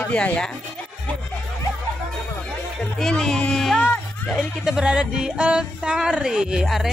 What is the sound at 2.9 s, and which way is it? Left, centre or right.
Speech, centre.